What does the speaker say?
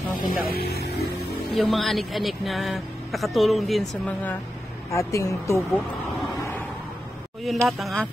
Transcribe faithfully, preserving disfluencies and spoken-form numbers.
Mga kinda, oh. Yung mga anik-anik na nakatulong din sa mga ating tubo. So, yun lahat ang